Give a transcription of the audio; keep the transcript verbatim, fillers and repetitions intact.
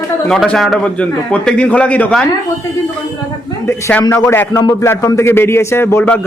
নটা সাড়ে নটা পর্যন্ত। প্রত্যেকদিন খোলা কি দোকান? হ্যাঁ, প্রত্যেকদিন দোকান খোলা থাকবে। শ্যামনগর এক নম্বর প্ল্যাটফর্ম থেকে বেরিয়ে এসে বলবা।